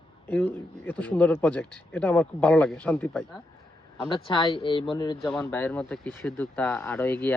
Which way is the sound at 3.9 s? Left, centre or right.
Centre.